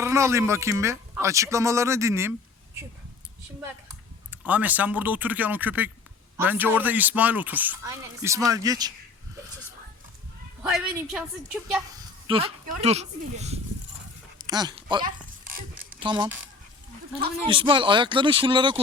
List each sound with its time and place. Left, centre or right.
0.0 s a man's voice: centre
4.3 s a woman's voice: centre
10.6 s a woman's voice: centre
12.3 s a man's voice: centre
15.5 s zipper: centre
17.5 s a man's voice: centre